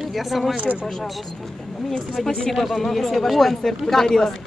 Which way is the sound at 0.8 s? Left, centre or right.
Centre.